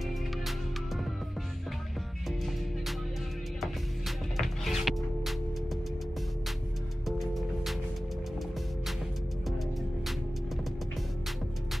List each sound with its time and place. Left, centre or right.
4.4 s music: centre
7.1 s music: centre